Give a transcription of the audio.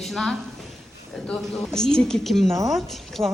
Тобто Стільки кімнат. Клас.